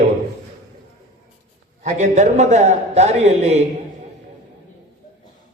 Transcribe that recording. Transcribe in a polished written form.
ಅವರು ಹಾಗೆ ಧರ್ಮದ ದಾರಿಯಲ್ಲಿ.